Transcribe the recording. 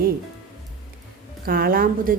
കാളാമ്പുതുകി.